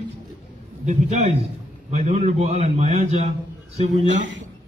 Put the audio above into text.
Deputized by the Honorable Alan Mayanja Sebunya.